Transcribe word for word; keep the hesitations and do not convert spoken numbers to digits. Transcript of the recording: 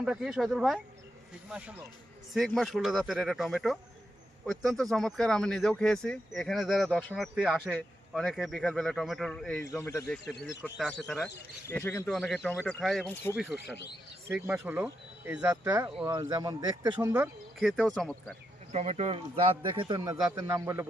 নামটা কি শহীদুল ভাই? সিগমা ষোলো। সিগমা ষোলো জাতের এটা টমেটো, অত্যন্ত চমৎকার। আমি নিজেও খেয়েছি। এখানে যারা দর্শনার্থী আসে, অনেকে বিকালবেলা টমেটোর এই জমিটা দেখতে ভিজিট করতে আসে, তারা এসে কিন্তু অনেকে টমেটো খায় এবং খুবই সুস্বাদু। সিগমা ষোলো এই জাতটা যেমন দেখতে সুন্দর, খেতেও চমৎকার। টমেটোর জাত দেখে তো না, জাতের নাম বললে।